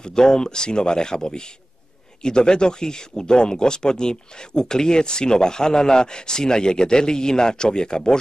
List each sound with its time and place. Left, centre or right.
0.0 s speech: left